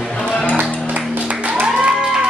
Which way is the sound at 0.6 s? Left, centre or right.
Right.